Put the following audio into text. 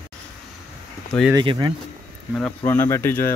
तो ये देखिए फ्रेंड, मेरा पुराना बैटरी जो है।